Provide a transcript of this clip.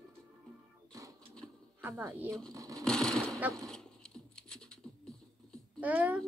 How about you? Nope.